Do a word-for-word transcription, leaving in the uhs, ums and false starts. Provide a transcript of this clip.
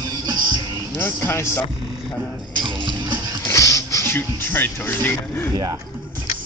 You know, it kind of sucks. It's kind of at an angle. Shooting right towards you guys. Yeah.